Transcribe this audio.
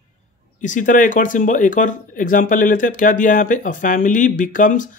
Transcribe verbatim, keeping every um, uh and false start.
इसी तरह एक और सिंबल, एक और एग्जांपल ले लेते हैं। अब क्या दिया है यहाँ पे, a family becomes.